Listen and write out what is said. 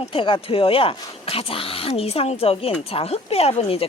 상태가 되어야 가장 이상적인, 자, 흙배합은 이제